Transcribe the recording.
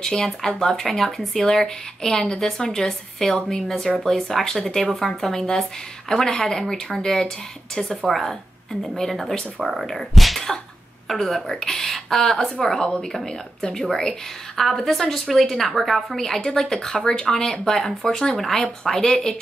Chance. I love trying out concealer, and this one just failed me miserably. So actually the day before I'm filming this, I went ahead and returned it to Sephora and then made another Sephora order. How does that work? A Sephora haul will be coming up, don't you worry. But this one just really did not work out for me. I did like the coverage on it, but unfortunately when I applied it, it